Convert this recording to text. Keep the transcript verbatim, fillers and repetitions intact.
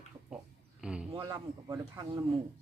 ก็เพาะ อืม หมอลำก็บ่ได้พังน้ำหมู่